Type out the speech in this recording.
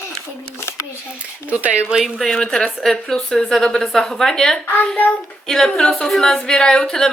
Tutaj, bo im dajemy teraz plusy za dobre zachowanie. Ile plusów nazbierają, tyle.